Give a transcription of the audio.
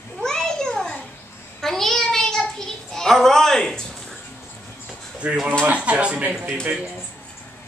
Where? I need to make a pee pee. All right. Drew, you want to watch Jesse make a pee pee?